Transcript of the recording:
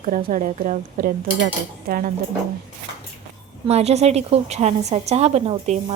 11, 11:30पर्यंत जातात. त्यानंतर मी माझ्यासाठी खूप छान असा चहा बनवते.